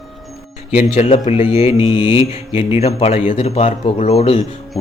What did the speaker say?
என் செல்ல பிள்ளையே, நீ என்னிடம் பல எதிர்பார்ப்புகளோடு.